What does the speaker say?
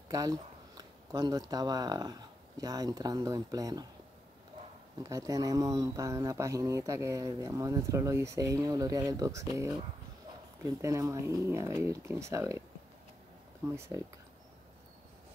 Cuando estaba ya entrando en pleno. Acá tenemos una paginita que veamos nuestro diseño, Gloria del Boxeo. ¿Quién tenemos ahí? A ver, quién sabe. Está muy cerca.